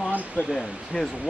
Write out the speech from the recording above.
Confident. His